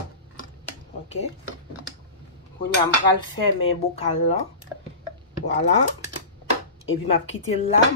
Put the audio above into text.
Ok. Kounye a m pral fèmen bokal lan. Vwala. Epi m ap kite l la.